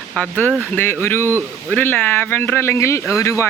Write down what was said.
അത് ഒരു ലാവൻഡർ അല്ലെങ്കിൽ ഒരു